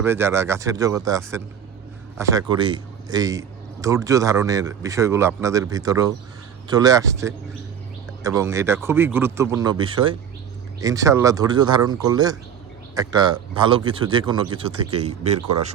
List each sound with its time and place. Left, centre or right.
0.0 s a man's voice: centre
15.4 s a man's voice: right